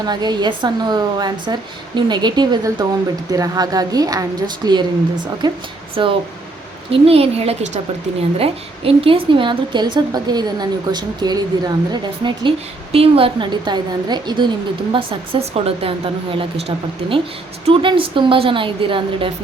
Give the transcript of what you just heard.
ಜನಗೆ S ಅನ್ನೋ answer ನೀವು negative ಇದ್ರಲ್ಲಿ ತೊಗೊಂಡ್ಬಿಡ್ತೀರ. ಹಾಗಾಗಿ I am just clearing this, okay? So ಇನ್ನೂ ಏನು ಹೇಳೋಕ್ಕೆ ಇಷ್ಟಪಡ್ತೀನಿ ಅಂದರೆ, ಇನ್ ಕೇಸ್ ನೀವೇನಾದರೂ ಕೆಲಸದ ಬಗ್ಗೆ ಇದನ್ನು ನೀವು ಕ್ವಶನ್ ಕೇಳಿದ್ದೀರಾ ಅಂದರೆ, definitely team work ನಡೀತಾ ಇದೆ ಅಂದರೆ ಇದು ನಿಮಗೆ ತುಂಬ ಸಕ್ಸಸ್ ಕೊಡುತ್ತೆ ಅಂತಲೂ ಹೇಳೋಕ್ಕೆ ಇಷ್ಟಪಡ್ತೀನಿ. ಸ್ಟೂಡೆಂಟ್ಸ್ ತುಂಬ ಜನ ಇದ್ದೀರಾ ಅಂದರೆ.